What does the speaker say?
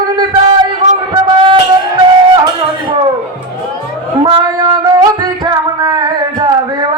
নিতাই গৌর প্রেমানন্দে হরি হরি বল। মায়া নদী কেমনে যাবে?